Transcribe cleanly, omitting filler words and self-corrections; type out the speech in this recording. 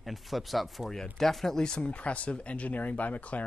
and flips up for you. Definitely some impressive engineering by McLaren.